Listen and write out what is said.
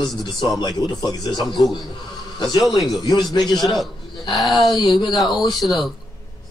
Listen to the song, I'm like, what the fuck is this? I'm Googling it. That's your lingo. You just making shit up. Hell yeah, we got old shit up.